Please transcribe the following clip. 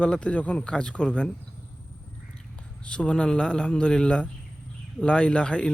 বেলাতে যখন কাজ করবেন, সুবহানাল্লাহ, আলহামদুলিল্লাহ, লা ইলাহা।